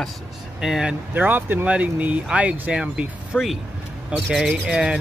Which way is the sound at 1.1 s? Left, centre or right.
Right.